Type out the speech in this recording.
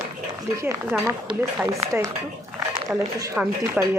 দেখি একটা জামা খুলে সাইজটা একটু, তাহলে একটু শান্তি পাই।